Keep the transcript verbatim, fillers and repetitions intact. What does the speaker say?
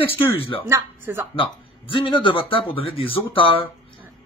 Excuse, là. Non, c'est ça. Non. dix minutes de votre temps pour devenir des auteurs.